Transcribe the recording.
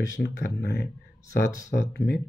करना है। साथ साथ में।